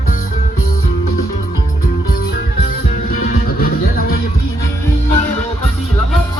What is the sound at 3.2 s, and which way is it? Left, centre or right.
Music, left.